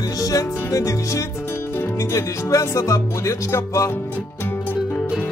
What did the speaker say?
Dirigente nem dirigide, ninguém dispensa da poder escapar.